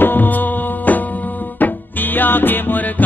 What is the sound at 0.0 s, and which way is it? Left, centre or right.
Music, left.